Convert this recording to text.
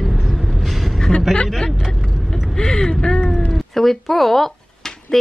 I bet you do. So we've brought